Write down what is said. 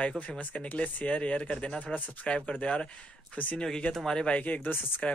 भाई को फेमस करने के लिए शेयर वेयर कर देना, थोड़ा सब्सक्राइब कर दो यार। खुशी नहीं होगी क्या तुम्हारे भाई के एक दो सब्सक्राइब?